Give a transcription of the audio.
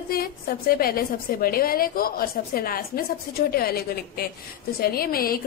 हैं। सबसे पहले सबसे बड़े वाले को और सबसे लास्ट में सबसे छोटे वाले को लिखते हैं। तो चलिए मैं एक